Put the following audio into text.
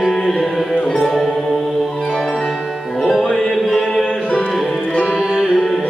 Ой, бережи.